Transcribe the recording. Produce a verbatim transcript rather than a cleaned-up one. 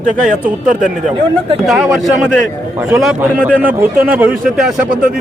का याचं उत्तर त्यांनी द्यावं. दहा वर्षामध्ये सोलापूरमध्ये न भूतो न भविष्य ते अशा पद्धती.